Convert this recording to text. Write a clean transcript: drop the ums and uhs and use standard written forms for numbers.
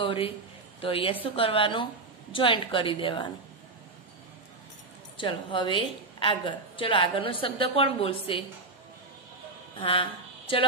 ગૌરી. તો અહીંયા શું કરવાનું? જોઈન્ટ કરી દેવાનું. ચલો, હવે આગળ. ચલો, આગળનો શબ્દ કોણ બોલશે? હા, ચલો.